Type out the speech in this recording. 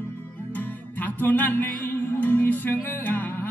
थाथ'नानै सोङो।